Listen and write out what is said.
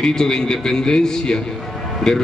Grito de independencia, de